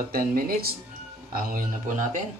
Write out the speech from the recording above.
10 minutes, hanguin na po natin.